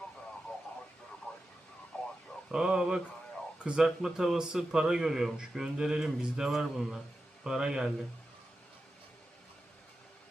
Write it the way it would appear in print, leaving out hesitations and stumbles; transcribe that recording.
Aa bak, kızartma tavası para görüyormuş. Gönderelim, bizde var bunlar. Para geldi.